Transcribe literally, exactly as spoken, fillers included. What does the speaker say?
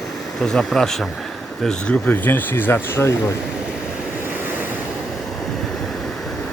To zapraszam. Też z grupy Wdzięczni za Trzeźwość.